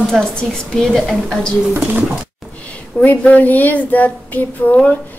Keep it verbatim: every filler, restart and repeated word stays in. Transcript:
Fantastic speed and agility. We believe that people.